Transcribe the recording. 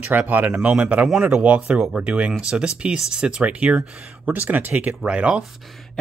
Tripod in a moment, but I wanted to walk through what we're doing. So this piece sits right here. We're just going to take it right off.